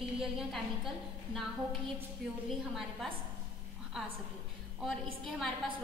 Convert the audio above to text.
Material या chemical ना हो कि ये प्योरली हमारे पास आ सके। और इसके हमारे पास।